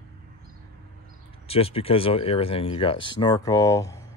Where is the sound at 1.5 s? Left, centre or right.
Centre.